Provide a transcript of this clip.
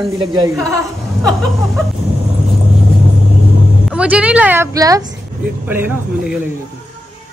ठंडी लग जाएगी। मुझे नहीं लाए आप ग्लव्स? एक पड़े ना उसमें लेके लगेगा।